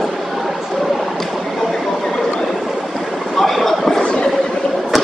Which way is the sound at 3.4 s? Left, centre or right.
Centre.